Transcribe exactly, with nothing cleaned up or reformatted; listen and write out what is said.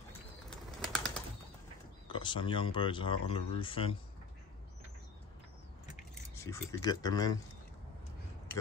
Got some young birds out on the roofing. See if we could get them in.